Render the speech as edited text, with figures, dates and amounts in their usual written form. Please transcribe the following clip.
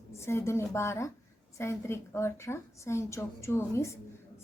साई दुनी 12, साई त्रिक 18, साई चौक 24.